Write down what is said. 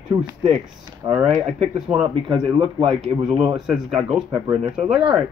Two sticks, all right? I picked this one up because it looked like it was a little, it says it's got ghost pepper in there, so I was like, all right.